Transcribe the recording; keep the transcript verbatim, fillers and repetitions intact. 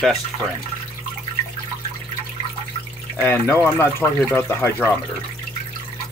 Best friend. And no, I'm not talking about the hydrometer.